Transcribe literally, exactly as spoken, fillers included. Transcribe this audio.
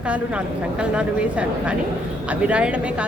నాలుగు సంకలనాలు వేశాను. కానీ అవి రాయడమే కాదు.